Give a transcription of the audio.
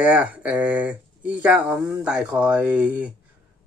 啊，依家我諗大概。